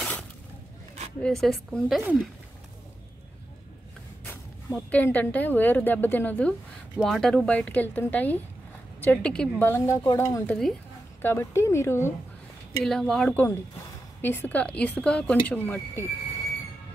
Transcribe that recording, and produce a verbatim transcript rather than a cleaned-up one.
వేసేసుకుంటే మొక్క ఏంటంటే వేరు దెబ్బతినదు, వాటరు బయటకు వెళ్తుంటాయి, చెట్టుకి బలంగా కూడా ఉంటుంది. కాబట్టి మీరు ఇలా వాడుకోండి. ఇసుక ఇసుక కొంచెం మట్టి.